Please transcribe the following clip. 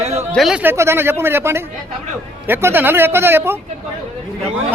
జర్నలిస్టులు ఎక్కువదన్నా చెప్పు, మీరు చెప్పండి. ఎక్కువదా నలుగురు ఎక్కువదా చెప్పు.